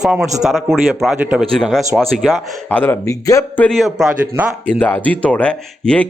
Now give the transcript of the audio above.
Performance தரக்கூடிய ப்ராஜெக்டை வச்சுருக்காங்க சுவாசிகா. அதில் மிகப்பெரிய ப்ராஜெக்ட்னா இந்த அஜித்தோட.